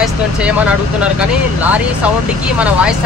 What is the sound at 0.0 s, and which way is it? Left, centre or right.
Speech, centre.